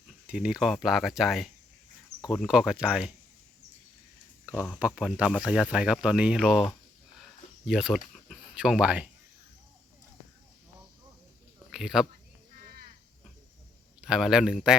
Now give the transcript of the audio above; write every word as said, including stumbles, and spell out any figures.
ทีนี้ก็ปลากระจาย คนก็กระจาย ก็พักผ่อนตามอัธยาศัยครับ ตอนนี้รอเหยื่อสดช่วงบ่าย โอเคครับ ได้มาแล้วหนึ่งแต้ม